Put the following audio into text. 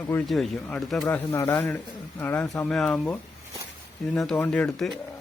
കുഴിച്ച് വയ്ക്കും. അടുത്ത പ്രാവശ്യം നടാൻ സമയമാകുമ്പോൾ ഇതിനെ തോണ്ടിയെടുത്ത്.